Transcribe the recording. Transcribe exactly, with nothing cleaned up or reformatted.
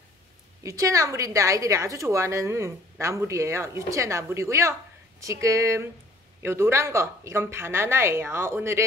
유채나물인데 아이들이 아주 좋아하는 나물이에요. 유채나물이고요. 지금 요 노란 거, 이건 바나나예요. 오늘은.